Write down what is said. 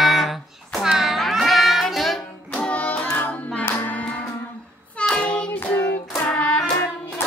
사랑하는 엄마 생일 축하합니다.